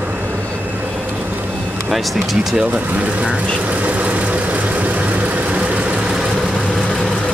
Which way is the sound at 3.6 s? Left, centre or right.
Right.